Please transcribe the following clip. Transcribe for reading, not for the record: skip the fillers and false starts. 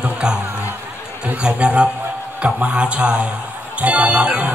ต้องการนะถึงใครไม่รับกลับมาหาชายชายจะรับนะ